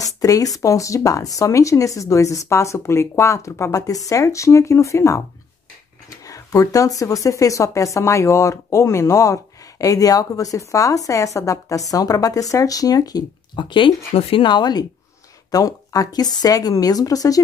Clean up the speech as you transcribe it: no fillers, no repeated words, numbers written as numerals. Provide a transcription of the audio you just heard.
3 pontos de base. Somente nesses dois espaços eu pulei 4 para bater certinho aqui no final. Portanto, se você fez sua peça maior ou menor, é ideal que você faça essa adaptação para bater certinho aqui, ok? No final ali. Então, aqui segue o mesmo procedimento.